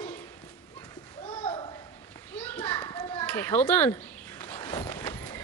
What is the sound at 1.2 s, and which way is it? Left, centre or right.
Children playing, centre.